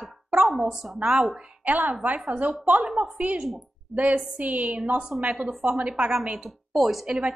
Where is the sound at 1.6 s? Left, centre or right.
Right.